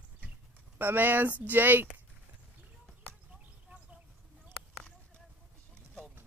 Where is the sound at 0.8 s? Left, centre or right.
Right.